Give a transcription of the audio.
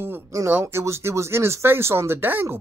You know, it was in his face on the dangle.